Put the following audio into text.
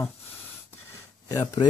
Et après.